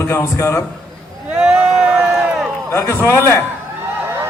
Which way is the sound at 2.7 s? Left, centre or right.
Left.